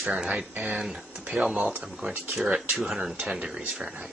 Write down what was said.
Fahrenheit, and the pale malt I'm going to cure at 210 degrees Fahrenheit.